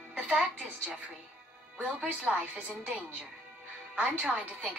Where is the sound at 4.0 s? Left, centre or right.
Right.